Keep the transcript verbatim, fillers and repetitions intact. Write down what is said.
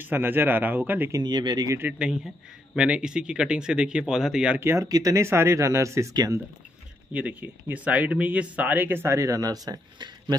सा नज़र आ रहा होगा, लेकिन ये वेरीगेटेड नहीं है। मैंने इसी की कटिंग से देखिए पौधा तैयार किया और कितने सारे रनर्स इसके अंदर। ये देखिए, ये साइड में ये सारे के सारे रनर्स हैं। मैं।